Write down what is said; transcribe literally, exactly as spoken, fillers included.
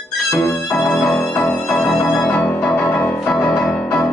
(no speech)